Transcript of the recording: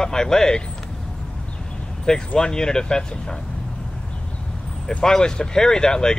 My leg takes 1 unit of fencing time. If I was to parry that leg